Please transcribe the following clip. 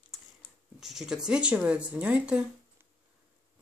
Чуть-чуть отсвечивает, звиняйте.